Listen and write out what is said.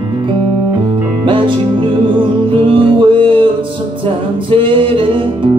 A man she knew well and sometimes hated.